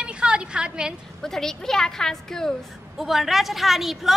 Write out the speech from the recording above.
Chemical Department บุณฑริกวิทยาคาร Schools อุบลราชธานี